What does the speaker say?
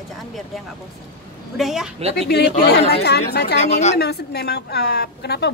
Bacaan biar dia nggak bosan. Udah ya. Tapi pilihan bacaannya ini memang kenapa?